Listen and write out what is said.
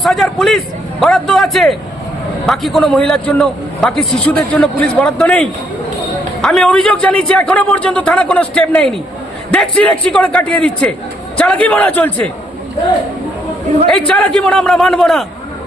হাজার পুলিশ বরাদ্দ আছে, বাকি কোনো মহিলার জন্য, বাকি শিশুদের জন্য পুলিশ বরাদ্দ নেই। আমি অভিযোগ জানিয়েছি, এখনো পর্যন্ত থানা কোনো স্টেপ নেয়নি। দেখছি দেখছি করে কাটিয়ে দিচ্ছে, চালাকি মোড়া চলছে। এই চালাকি মোড়া আমরা মানব না।